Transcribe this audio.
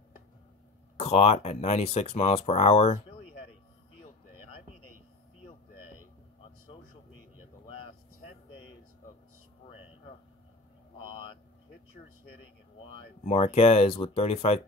Caught at 96 miles per hour. Philly had a field day, and I mean a field day, on social media the last 10 days of the spring on pitchers hitting and why. Marquez with 35